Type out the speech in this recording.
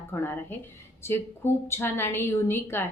दाखवणार आहे, जे खूप छान आणि युनिक आहे.